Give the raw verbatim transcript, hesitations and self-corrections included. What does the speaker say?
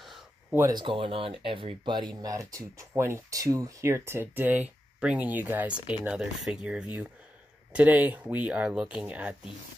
What is going on, everybody? Mattitude twenty-two here today, bringing you guys another figure review. Today we are looking at the